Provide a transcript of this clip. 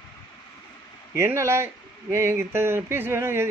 என்னல எங்களுக்கு இத்தனை பீஸ் வேணும்.